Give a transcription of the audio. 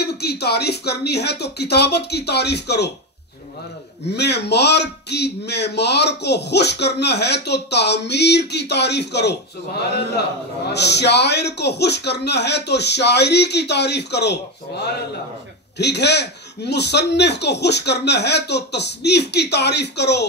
की तारीफ करनी है तो किताबत की तारीफ करो, मेमार को खुश करना है तो तामीर की तारीफ करो, शायर को खुश करना है तो शायरी की तारीफ करो, ठीक है, मुसन्निफ को खुश करना है तो तसनीफ की तारीफ करो।